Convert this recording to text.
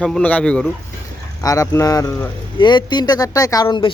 সম্পূর্ণ গাভী গরু। আর আপনার এই তিনটা চারটায় কারণ বেশি।